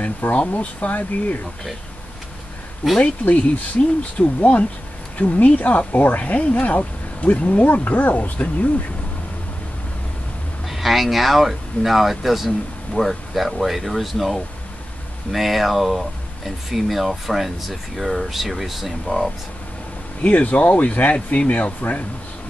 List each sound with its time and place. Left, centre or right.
0.2 s speech: left
3.0 s speech: left
10.7 s speech: centre
20.2 s speech: left